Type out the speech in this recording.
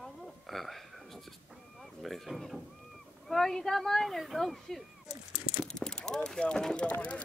It's just amazing. Carl, you got mine? Or, oh, shoot. Yeah, got one.